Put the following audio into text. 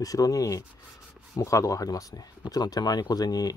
後ろにもうカードが入りますね。もちろん手前に小銭。